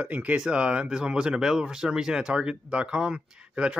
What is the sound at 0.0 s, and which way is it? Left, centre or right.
Speech, centre.